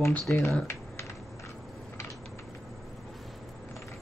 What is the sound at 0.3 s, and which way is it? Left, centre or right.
Speech, left.